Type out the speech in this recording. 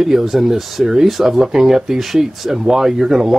Videos in this series of looking at these sheets and why you're going to want.